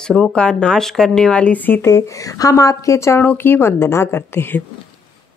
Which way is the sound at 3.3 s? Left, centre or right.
Left.